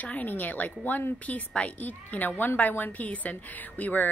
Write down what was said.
Shining it like one piece by each, you know, one by one piece, and we were